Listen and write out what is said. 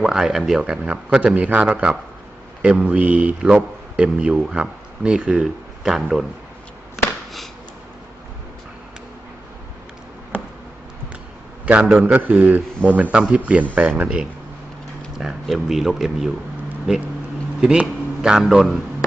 ว่า I อันเดียวกันนะครับ ก็จะมีค่าเท่ากับ mv ลบ mu ครับ นี่คือการดล การดลก็คือโมเมนตัมที่เปลี่ยนแปลงนั่นเอง นะ mv ลบ mu นี่ ทีนี้การดล